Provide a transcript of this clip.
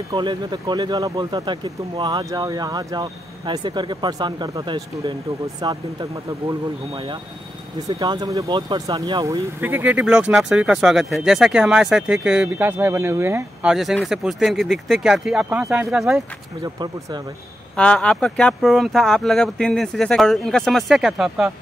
College में तो college वाला बोलता था कि तुम वहाँ जाओ यहाँ जाओ, ऐसे करके परेशान करता था स्टूडेंटों को। 7 दिन तक मतलब गोल गोल घुमाया, जिसके कारण से मुझे बहुत परेशानियाँ हुई। PK creative blogs में आप सभी का स्वागत है। जैसा कि हमारे साथ एक विकास भाई बने हुए हैं और जैसे इनसे पूछते हैं इनकी दिक्कतें क्या थी। आप कहाँ से आए विकास भाई? मुजफ्फरपुर से आए भाई। आपका क्या प्रॉब्लम था? आप लगभग 3 दिन से जैसा, और इनका समस्या क्या था आपका?